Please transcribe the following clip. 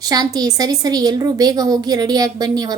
ಶಾಂತಿ, ಸರಿ ಸರಿ, ಎಲ್ಲರೂ ಬೇಗ ಹೋಗಿ ರೆಡಿಯಾಗಿ ಬನ್ನಿ.